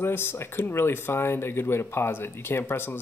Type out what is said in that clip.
This, I couldn't really find a good way to pause it. You can't press on the